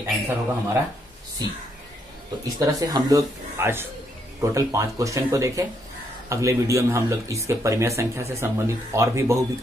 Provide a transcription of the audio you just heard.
Answer होगा हमारा सी। तो इस तरह से हम लोग आज टोटल 5 क्वेश्चन को देखें। अगले वीडियो में हम लोग इसके परिमेय संख्या से संबंधित और भी